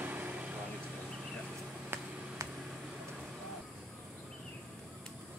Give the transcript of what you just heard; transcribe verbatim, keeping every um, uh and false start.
Kurang. Ya.